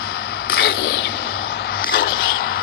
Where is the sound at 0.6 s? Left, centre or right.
Left.